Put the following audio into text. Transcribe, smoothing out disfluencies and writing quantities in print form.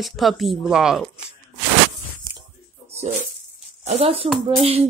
Puppy vlog. So I got some brand.